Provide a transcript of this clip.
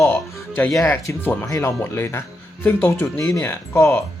จะแยกชิ้นส่วนมาให้เราหมดเลยนะ ซึ่งตรงจุดนี้เนี่ยก็